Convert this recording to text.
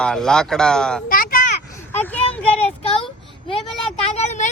લાકડા. કાકા, આ કેમ કરે છે કહું? મેં પેલા કાગળ.